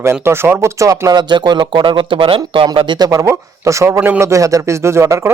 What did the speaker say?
তো সর্বোচ্চ আপনারা যে কয় লক্ষ অর্ডার করতে পারেন তো আমরা দিতে পারবো। তো সর্বনিম্ন 2000 পিস যদি অর্ডার করেন।